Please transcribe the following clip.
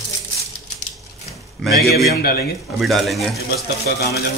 Maggi अभी हम डालेंगे, अभी डालेंगे, बस तब का काम है। जब।